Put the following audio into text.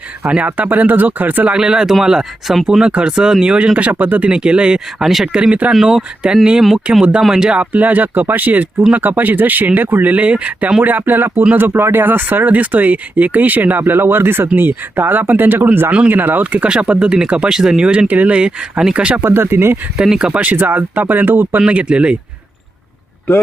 आणि आतापर्यंत जो खर्च लागलेला आहे तुम्हाला, संपूर्ण खर्च नियोजन कशा पद्धतीने केलं आहे. आणि शेतकरी मित्रांनो, त्यांनी मुख्य मुद्दा म्हणजे आपल्या ज्या कपाशी आहे, पूर्ण कपाशीचे शेंडे खुडलेले आहे, त्यामुळे आपल्याला पूर्ण जो प्लॉट आहे असा सरळ दिसतोय, एकही शेंडा आपल्याला वर दिसत नाही. तर आज आपण त्यांच्याकडून जाणून घेणार आहोत की कशा पद्धतीने कपाशीचं नियोजन केलेलं आहे आणि कशा पद्धतीने त्यांनी कपाशीचं आतापर्यंत उत्पन्न घेतलेलं आहे.